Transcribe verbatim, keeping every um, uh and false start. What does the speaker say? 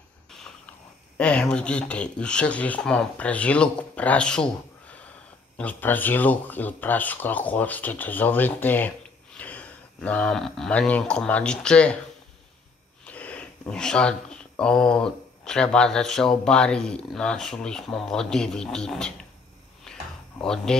E, vidite, isekli smo praziluk, prasu, ili praziluk, ili prasu, kako hoćete da zovete, na manje komadiće. I sad ovo treba da se obari, nasuli smo vode, vidite. Vode.